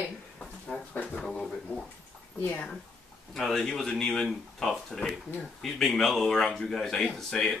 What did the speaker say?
I expected a little bit more. Yeah. No, he wasn't even tough today. Yeah. He's being mellow around you guys. I hate to say it.